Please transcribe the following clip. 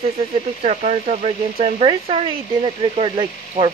This is Pixar Cards over again. So I'm very sorry I didn't record like for